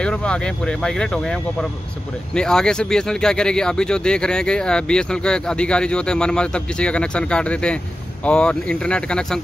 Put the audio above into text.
आ गए हैं, पूरे माइग्रेट हो गए हैं कॉपर से पूरे। नहीं, आगे से बीएसएनएल क्या करेगी? अभी जो देख रहे हैं कि बीएसएनएल के अधिकारी जो होते हैं मनमाने तब किसी का कनेक्शन काट देते हैं और इंटरनेट कनेक्शन।